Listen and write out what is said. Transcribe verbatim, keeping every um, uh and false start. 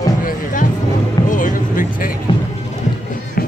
Oh, here comes a big tank.